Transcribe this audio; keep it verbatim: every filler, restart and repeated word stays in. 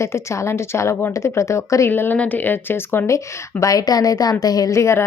అయితే చాలా అంటే చాలా బాగుంటుంది. ప్రతి ఒక్కరు ఇళ్ళలోనే చేసుకోండి, బయట అనేది అంత హెల్తీగా.